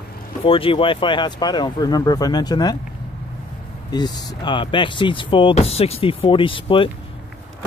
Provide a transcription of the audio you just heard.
4G Wi-Fi hotspot, I don't remember if I mentioned that. These back seats fold 60-40 split.